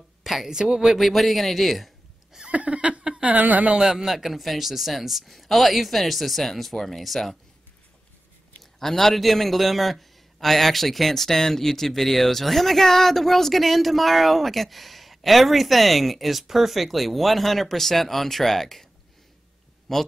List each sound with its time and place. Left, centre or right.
0.2 s a sound: centre
0.5 s speech: right
0.9 s a man's voice: centre
2.5 s a sound: right
3.3 s speech: right
3.8 s a man's voice: centre
8.7 s a man's voice: centre
19.9 s speech: centre